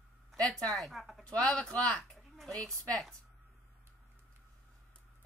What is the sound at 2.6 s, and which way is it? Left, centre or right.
Speech, centre.